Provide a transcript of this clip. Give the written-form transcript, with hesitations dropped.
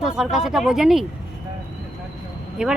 তো সরকার সেটা বোঝেনি। এবার।